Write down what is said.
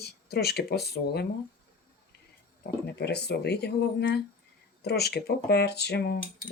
Трошки посолимо. Так, не пересолить, головне. Трошки поперчимо.